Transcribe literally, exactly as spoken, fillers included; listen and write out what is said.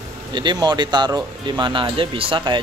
Jadi mau ditaruh di mana aja bisa kayak.